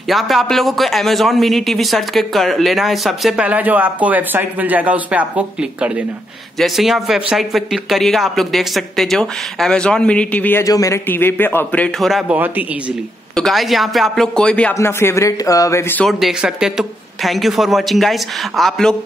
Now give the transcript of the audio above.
यहाँ पे आप लोगों को Amazon mini TV search कर लेना है। सबसे पहला जो आपको वेबसाइट मिल जाएगा उस पर आपको क्लिक कर देना है। जैसे ही आप वेबसाइट पे क्लिक करिएगा आप लोग देख सकते हैं जो Amazon mini TV है जो मेरे टीवी पे ऑपरेट हो रहा है बहुत ही ईजिली। तो गाइज यहाँ पे आप लोग कोई भी अपना फेवरेट एपिसोड देख सकते हैं। तो thank you for watching guys. आप लोग।